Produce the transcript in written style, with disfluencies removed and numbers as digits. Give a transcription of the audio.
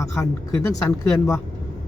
คันขึ้นทั้งสันเขื่อนบ่